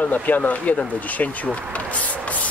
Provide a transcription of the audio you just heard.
Piana 1 do 10.